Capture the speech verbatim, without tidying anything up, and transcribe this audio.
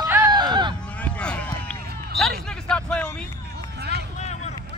Oh my God. Tell these niggas stop playing with me.